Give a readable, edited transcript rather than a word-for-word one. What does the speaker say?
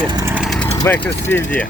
В Бейкерсфілді.